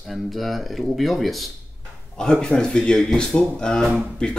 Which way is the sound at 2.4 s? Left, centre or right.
Centre.